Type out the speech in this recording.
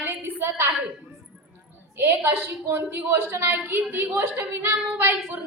दिसत आहे. एक अशी कोणती गोष्ट नाही की ती गोष्ट विना मोबाईल पूर्ण.